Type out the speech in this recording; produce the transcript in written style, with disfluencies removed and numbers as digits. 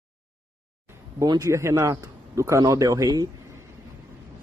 Bom dia, Renato, do canal Del Rey.